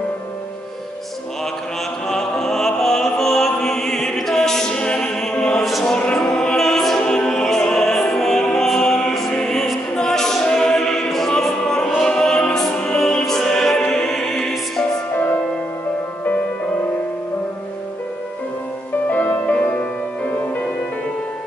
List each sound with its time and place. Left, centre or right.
2.0 s music: centre
9.9 s choir: centre
11.3 s music: centre
13.0 s music: centre
19.0 s music: left